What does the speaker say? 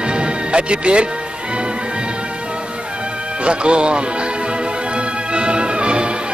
А теперь закон.